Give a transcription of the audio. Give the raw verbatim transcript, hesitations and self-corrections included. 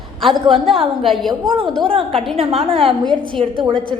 அதுக்கு வந்து அவங்க எவ்வளோ தூரம் கடினமான முயற்சி எடுத்து உழைச்சி.